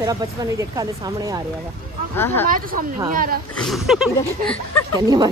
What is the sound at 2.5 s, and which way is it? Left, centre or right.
Speech, right.